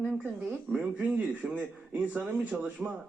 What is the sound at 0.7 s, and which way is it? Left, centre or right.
Speech, right.